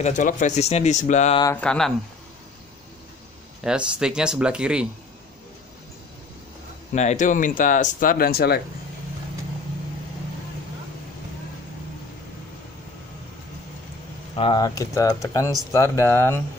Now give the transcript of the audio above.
Kita colok flashdisknya di sebelah kanan. Ya, sticknya sebelah kiri. Nah, itu minta start dan select. Nah, kita tekan start dan